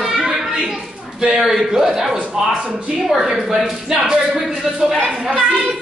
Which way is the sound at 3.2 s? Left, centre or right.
Centre.